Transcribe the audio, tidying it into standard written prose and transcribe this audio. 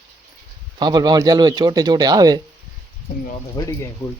ફાફલ ફાફલ ચાલુ હોય, ચોટે ચોટે આવે. આપણે વળી ગયા ફૂલ.